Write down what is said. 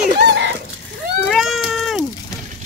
Run!